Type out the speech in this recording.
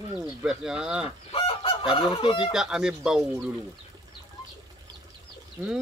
Bestnya. Sebelum tu kita ambil bau dulu.